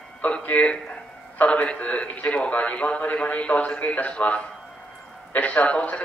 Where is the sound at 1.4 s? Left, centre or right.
Left.